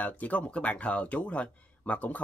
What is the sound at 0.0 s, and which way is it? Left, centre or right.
Speech, left.